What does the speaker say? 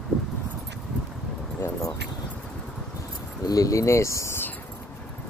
Ayan o. Nililinis.